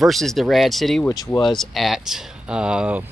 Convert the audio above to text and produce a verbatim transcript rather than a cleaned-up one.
Versus the RadCity, which was at uh,